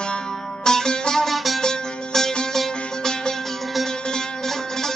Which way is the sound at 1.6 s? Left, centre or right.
Centre.